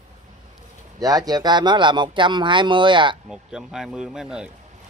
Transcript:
Dạ chiều cao nó là 120 à. 120 mấy anh ơi.